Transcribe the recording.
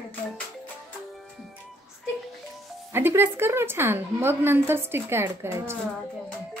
आधी प्रेस कर ना छान, मग नंतर स्टिक ॲड करायची.